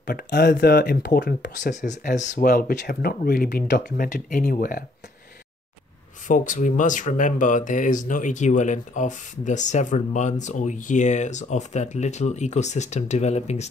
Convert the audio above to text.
but other important processes as well, which have not really been documented anywhere. Folks, we must remember there is no equivalent of the several months or years of that little ecosystem developing.